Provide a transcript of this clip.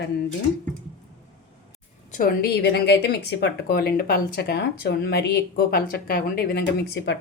అండి. చూడండి, ఈ విధంగా అయితే మిక్సీ పట్టుకోవాలండి పలచగా. చూడండి, మరీ ఎక్కువ పలచగా కాకుండా ఈ విధంగా మిక్సీ.